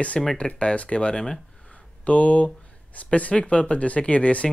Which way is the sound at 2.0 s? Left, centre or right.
Left.